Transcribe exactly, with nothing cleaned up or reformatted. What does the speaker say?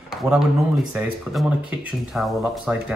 What I would normally say is put them on a kitchen towel upside down.